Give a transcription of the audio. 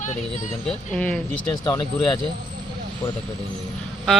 দেখেছি দুজনকে, ডিস্টেন্সটা অনেক দূরে আছে, পড়ে থাকতে দেখেছি।